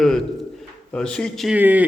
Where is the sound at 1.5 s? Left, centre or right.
Right.